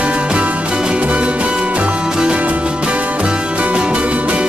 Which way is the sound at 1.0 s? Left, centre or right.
Right.